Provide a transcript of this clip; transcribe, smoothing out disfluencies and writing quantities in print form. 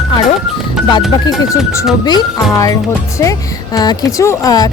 আরও বাদবাকি কিছু ছবি আর হচ্ছে কিছু।